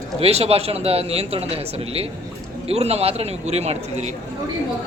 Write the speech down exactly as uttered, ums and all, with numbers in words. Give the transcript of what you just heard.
ದ್ವೇಷ ಭಾಷಣದ ನಿಯಂತ್ರಣದ ಹೆಸರಲ್ಲಿ ಇವ್ರನ್ನ ಮಾತ್ರ ನೀವು ಗುರಿ ಮಾಡ್ತಿದ್ದೀರಿ.